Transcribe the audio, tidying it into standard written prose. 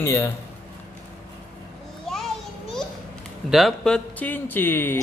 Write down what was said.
Ya. Iya, ini. Dapat cincin.